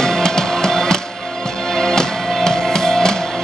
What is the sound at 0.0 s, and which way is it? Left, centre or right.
Music, centre.